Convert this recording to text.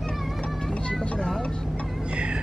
Did she go to the house? Yeah.